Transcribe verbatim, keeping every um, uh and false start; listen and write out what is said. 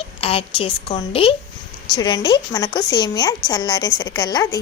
Add చేసుకోండి. చూడండి, మనకు సేమియా చల్లారేసరికల్లా.